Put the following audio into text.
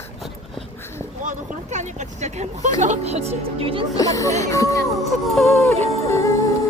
와, 너 그렇게 하니까 진짜 캠퍼다. 진짜 뉴진스 같아.